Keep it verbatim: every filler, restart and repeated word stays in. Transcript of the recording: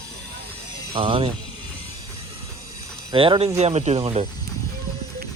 ആ, നീ വേറെ എവിടെയും ചെയ്യാൻ പറ്റുമോ ഇതും കൊണ്ട്?